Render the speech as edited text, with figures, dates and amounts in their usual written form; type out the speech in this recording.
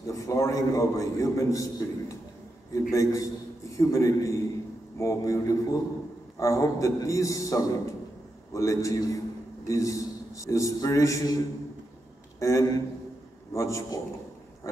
The flowering of a human spirit. It makes humanity more beautiful. I hope that this summit will achieve this inspiration and much more.